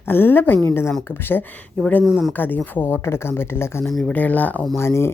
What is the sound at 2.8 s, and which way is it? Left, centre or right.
Speech, left.